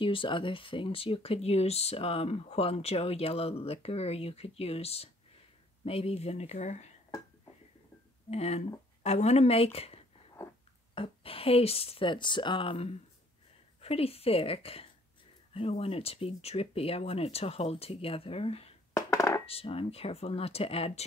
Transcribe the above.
Use other things. You could use Huangjiu yellow liquor, or you could use maybe vinegar. And I want to make a paste that's pretty thick. I don't want it to be drippy. I want it to hold together. So I'm careful not to add too